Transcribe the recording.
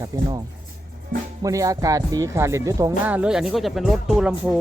ครับพี่น้อง เมื่อนี้อากาศดีค่ะเล่นอยู่ตรงหน้าเลย อันนี้ก็จะเป็นรถตู้ลำโพ